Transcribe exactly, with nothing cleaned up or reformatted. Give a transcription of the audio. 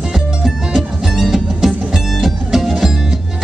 (no speech)